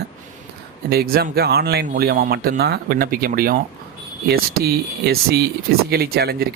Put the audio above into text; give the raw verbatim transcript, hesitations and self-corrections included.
இந்த எக்ஸாமுக்கு ஆன்லைன் மூலியமாக மட்டும்தான் விண்ணப்பிக்க முடியும். ST, SC, physically challenged.